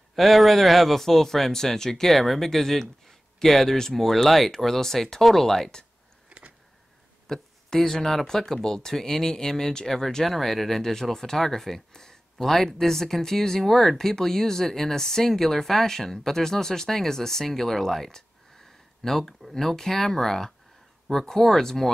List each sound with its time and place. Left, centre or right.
0.1 s a man's voice: centre
6.2 s a sound: right
7.2 s speech: centre